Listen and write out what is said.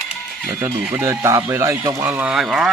แล้วเจ้าหนูก็เดินตามไปไล่เจ้าม้าลาย